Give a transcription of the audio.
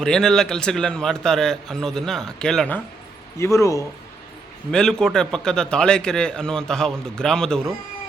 ಅವ್ರು ಏನೆಲ್ಲ ಕೆಲಸಗಳನ್ನು ಮಾಡ್ತಾರೆ ಅನ್ನೋದನ್ನು ಕೇಳೋಣ. ಇವರು ಮೇಲುಕೋಟೆ ಪಕ್ಕದ ತಾಳೆಕೆರೆ ಅನ್ನುವಂತಹ ಒಂದು ಗ್ರಾಮದವರು.